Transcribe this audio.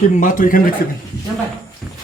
মাত্র এখানে দেখতে পাই।